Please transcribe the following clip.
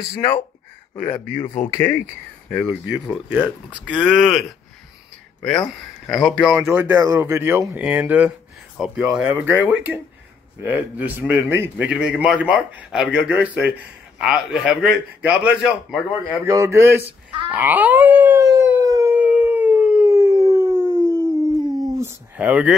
Nope. Look at that beautiful cake. It looks beautiful. Yeah, it looks good. Well, I hope y'all enjoyed that little video, and hope y'all have a great weekend. Yeah, this has been me, Mickey Mickey Marky Mark. Abigail Grace. Say, have a great, God bless y'all. Marky Mark, Abigail Grace. Have a great.